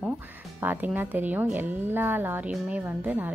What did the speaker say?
பார்த்திங்கன்னா தெரியும், எல்லா லாரியுமே வந்து நிறைய.